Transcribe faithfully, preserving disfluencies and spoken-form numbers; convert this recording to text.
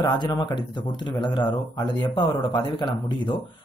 ராஜினாமா கடிதத்தை கொடுத்துட்டு விலகுறாரோ அல்லது எப்போ அவரோட பதவிக்காலம் முடியுதோ.